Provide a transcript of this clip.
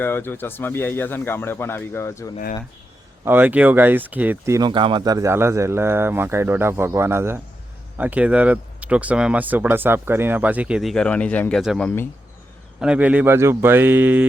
ગયો છું, ચશ્મા બી આવી ગયા છે ને ગામડે પણ આવી ગયો છું. ને હવે કેવું ગાઈસ, ખેતીનું કામ અત્યારે ચાલે છે, એટલે મકાઈ ડોડા ભગવાના છે. આ ખેતર ટૂંક સમયમાં સુપડા સાફ કરીને પાછી ખેતી કરવાની છે એમ કે છે મમ્મી. અને પેલી બાજુ ભાઈ.